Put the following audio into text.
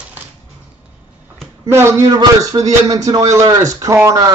Metal Universe for the Edmonton Oilers, Connor